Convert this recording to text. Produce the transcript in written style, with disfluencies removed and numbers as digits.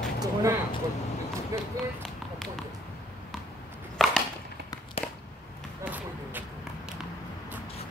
Look now, but this point, I point there. That's point there.